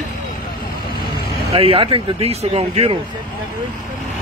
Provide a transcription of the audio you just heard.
Hey, I think the diesel gonna get him.